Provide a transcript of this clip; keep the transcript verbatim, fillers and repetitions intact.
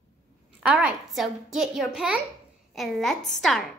All right, so get your pen and let's start.